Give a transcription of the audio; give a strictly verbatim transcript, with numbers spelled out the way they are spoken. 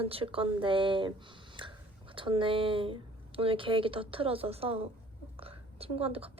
칠 건데 그 전에 오늘 계획이 다 틀어져서 친구한테 커피.